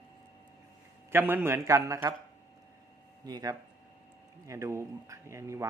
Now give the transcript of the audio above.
จะเหมือนกันนะครับ นี่ครับ ดูอันนี้วาง